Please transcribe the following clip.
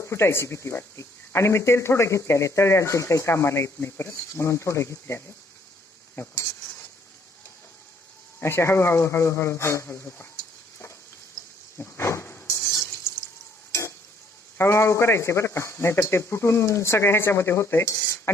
फुटायची भीती वाटते. आणि मी तेल थोडं घेतलेलं आहे, तळल्याला तेल काही कामाला येत नाही परत, म्हणून थोडं घेतलेलं आहे. हो का? अशा हळूहळू हळूहळू हळूहळू, हो का, हळूहळू करायचे बरं का, नाहीतर ते फुटून सगळ्या ह्याच्यामध्ये होतंय. आणि